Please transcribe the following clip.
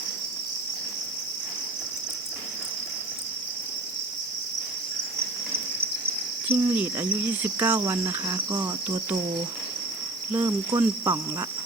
จิ้งหรีดอายุ 29 วันนะคะ ก็ตัวโต เริ่มก้นป่องละ